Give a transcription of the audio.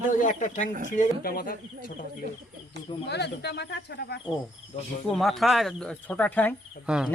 একটা ঠ্যাং ছিঁড়ে। ও দুটো মাথা, ছটা ঠ্যাং। হ্যাঁ।